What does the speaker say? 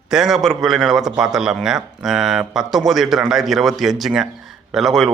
தேங்காய் பருப்பு விலை நிலவரத்தை பார்த்துடலாமுங்க. 19/8/2025ங்க. வெள்ளக்கோயில்.